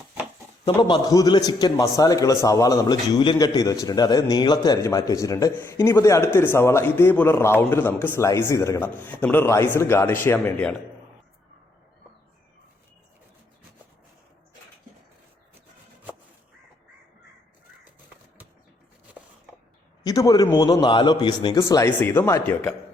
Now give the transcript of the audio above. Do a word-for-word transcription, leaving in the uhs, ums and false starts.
നമ്മുടെ മദ്ഹൂദിലെ ചിക്കൻ മസാലയ്ക്കുള്ള സവാള നമ്മൾ ജൂലിയൻ കട്ട് ചെയ്ത് വെച്ചിട്ടുണ്ട്. അതായത് നീളത്തെ അരിഞ്ഞ് മാറ്റി വെച്ചിട്ടുണ്ട്. ഇനിയിപ്പോൾ ദേ അടുത്തൊരു സവാള ഇതേപോലെ റൗണ്ടിൽ നമുക്ക് സ്ലൈസ് ചെയ്തെടുക്കണം. നമ്മുടെ റൈസിൽ ഗാർണിഷ് ചെയ്യാൻ വേണ്ടിയാണ്. ഇതുപോലൊരു മൂന്നോ നാലോ പീസ് നിങ്ങൾക്ക് സ്ലൈസ് ചെയ്ത് മാറ്റി വെക്കാം.